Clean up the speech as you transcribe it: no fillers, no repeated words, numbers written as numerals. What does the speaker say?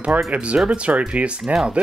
Park Observatory piece. Now,